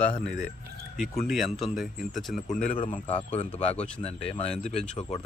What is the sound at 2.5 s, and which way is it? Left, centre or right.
Speech, left.